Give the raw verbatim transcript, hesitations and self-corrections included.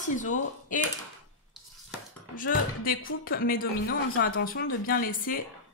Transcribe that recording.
Ciseaux et je découpe mes dominos en faisant attention de bien laisser.